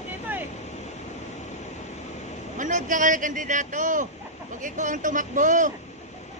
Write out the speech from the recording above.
Dito eh. Manood ka kay kandidato. Pag ikaw ang tumakbo.